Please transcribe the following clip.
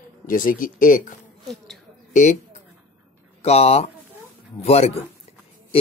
जैसे कि एक का वर्ग।